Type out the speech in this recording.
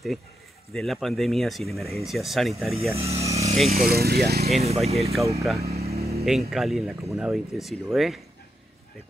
De la pandemia sin emergencia sanitaria en Colombia, en el Valle del Cauca, en Cali, en la Comuna 20, en Siloé.